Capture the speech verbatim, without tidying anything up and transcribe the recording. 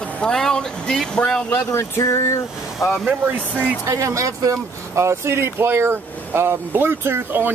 Brown, deep brown leather interior, uh, memory seats, A M F M, uh, C D player, um, Bluetooth on.